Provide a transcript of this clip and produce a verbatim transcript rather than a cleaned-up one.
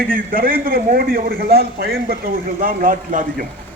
நரேந்திர மோடி அவர்களால் பயன்பெற்றவர்கள் தான் நாட்டில் அதிகம்.